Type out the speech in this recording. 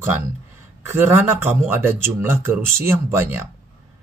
Kerana kamu ada jumlah kerusi yang banyak.